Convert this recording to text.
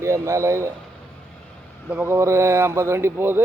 மேலே இந்த பக்கம் ஒரு 50 வண்டி போகுது.